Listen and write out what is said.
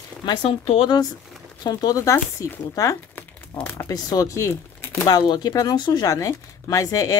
Mas são todas da Ciclo, tá? Ó, a pessoa aqui embalou aqui pra não sujar, né? Mas é